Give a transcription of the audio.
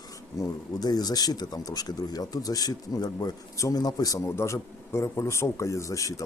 Ну, у Деї защиты там трошки другі, а тут защит, ну, якби в цьому і написано, навіть переполюсовка є защита.